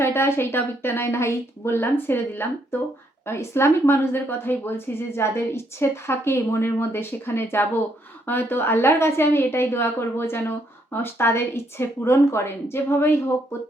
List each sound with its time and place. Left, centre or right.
0.0 s speech: left